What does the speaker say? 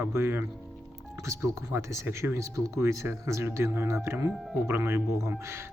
Аби поспілкуватися. Якщо він спілкується з людиною напряму, обраною Богом,